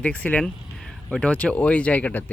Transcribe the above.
দেখছিলেন ওইটা হচ্ছে ওই জায়গাটাতে।